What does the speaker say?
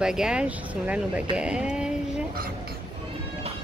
Bagages sont là, nos bagages.